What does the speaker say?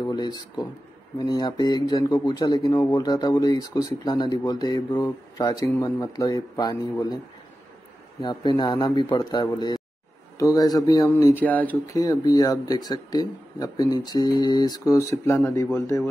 बोले इसको। मैंने यहाँ पे एक जन को पूछा, लेकिन वो बोल रहा था, बोले इसको सिपला नदी बोलते हैं ब्रो, प्राचीन मन मतलब ये पानी बोले, यहाँ पे नहाना भी पड़ता है बोले। तो गाइस अभी हम नीचे आ चुके हैं। अभी आप देख सकते हैं यहाँ पे नीचे इसको सिपला नदी बोलते हैं।